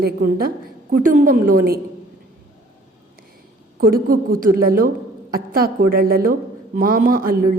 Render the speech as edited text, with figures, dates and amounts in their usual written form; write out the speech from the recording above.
లేకుండా కుటుంబంలోని కొడుకు కూతుర్లలో, అత్తా కోడళ్లలో, మామ అల్లుళ్ళ.